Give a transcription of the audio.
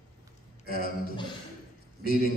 And meeting